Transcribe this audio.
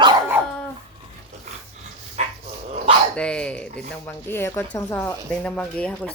네, 냉난방기 에어컨 청소, 냉난방기 하고.